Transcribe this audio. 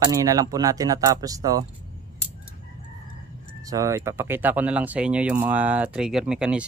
Kanina lang po natin natapos to. So ipapakita ko na lang sa inyo yung mga trigger mechanism.